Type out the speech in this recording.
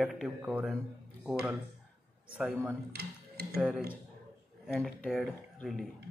Detective Coral, Simon Ferris and Ted Riley.